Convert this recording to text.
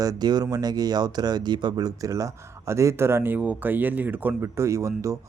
ದೇವ್ರ ಮನೆಗೆ ಯಾವ ಥರ ದೀಪ ಬೆಳಗ್ತಿರಲ್ಲ, ಅದೇ ಥರ ನೀವು ಕೈಯಲ್ಲಿ ಹಿಡ್ಕೊಂಡ್ಬಿಟ್ಟು ಈ ಒಂದು.